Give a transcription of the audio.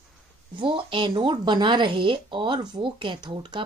वो एनोड बना रहे और वो कैथोड का